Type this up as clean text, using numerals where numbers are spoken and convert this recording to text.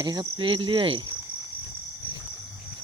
ครับเรื่อยๆ